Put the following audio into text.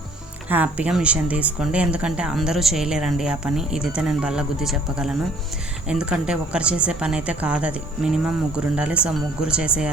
హ్యాపీగా మిషన్ తీసుకోండి. ఎందుకంటే అందరూ చేయలేరండి ఆ పని. ఇదైతే నేను బల్ల గుద్ది చెప్పగలను. ఎందుకంటే ఒక్కరు చేసే పని అయితే కాదు అది. మినిమం ముగ్గురు ఉండాలి. సో ముగ్గురు చేసే.